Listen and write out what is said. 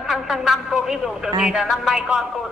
Sang sang năm cô mới dùng, tại vì là năm nay con cô.